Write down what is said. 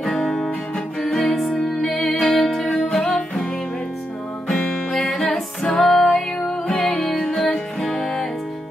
Listening to our favorite song. When I saw you in a dress.